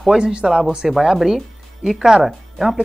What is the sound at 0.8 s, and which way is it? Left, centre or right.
Speech, centre.